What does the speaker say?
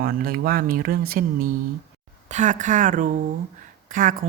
อนเลยว่ามีเรื่องเช่นนี้ ถ้าข้ารู้ ข้าคง